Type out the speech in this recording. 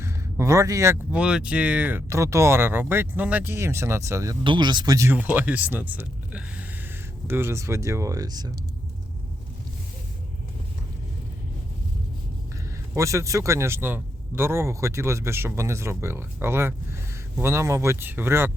Вроді як будуть і тротуари робити, ну, надіємося на це. Я дуже сподіваюся на це. Дуже сподіваюся. Ось оцю, звісно, дорогу хотілося б, щоб вони зробили. Але вона, мабуть, вряд.